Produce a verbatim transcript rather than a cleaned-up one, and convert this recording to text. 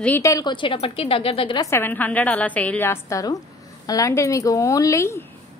రీటైల్కి వచ్చేటప్పటికి దగ్గర దగ్గర సెవెన్ హండ్రెడ్ అలా సేల్ చేస్తారు. అలాంటిది మీకు ఓన్లీ.